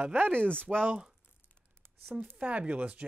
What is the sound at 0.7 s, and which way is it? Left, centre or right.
Speech, right.